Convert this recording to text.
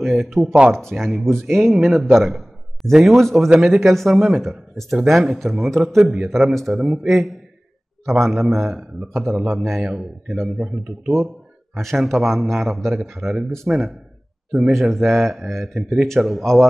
Two parts، يعني جزئين من الدرجة. The use of the medical thermometer، استخدام الترمومتر الطبي، يا ترى بنستخدمه في إيه؟ طبعا لما لا قدر الله بنعيا وكده بنروح للدكتور عشان طبعا نعرف درجة حرارة جسمنا. To measure the temperature of our.